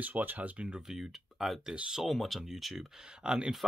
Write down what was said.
This watch has been reviewed out there so much on YouTube, and in fact